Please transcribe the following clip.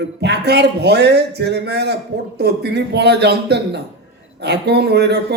পাখার ভয়ে ছেলেমেয়েরা পড়তো, তিনি পড়া জানতেন না। এখন ওই রকম।